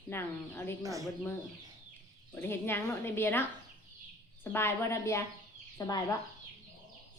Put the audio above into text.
นั่งเอาเด็กน้อยเบิดมือ บ่ได้เฮ็ดหยังเนาะในเบียร์เนาะ สบายบ่นะเบียร์สบายบ่?